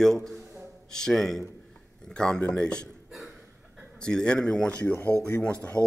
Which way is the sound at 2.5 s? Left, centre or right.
Centre.